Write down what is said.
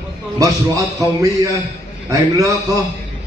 مشروعات قومية عملاقة.